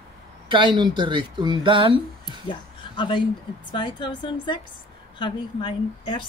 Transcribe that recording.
Kein Unterricht. Und dann? Ja, aber in 2006 habe ich mein